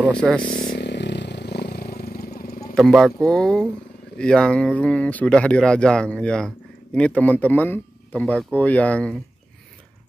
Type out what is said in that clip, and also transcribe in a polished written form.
Proses tembakau yang sudah dirajang ya. Ini teman-teman, tembakau yang